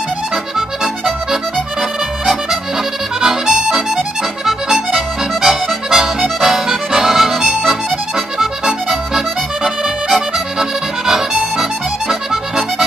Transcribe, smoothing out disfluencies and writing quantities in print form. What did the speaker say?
(no speech)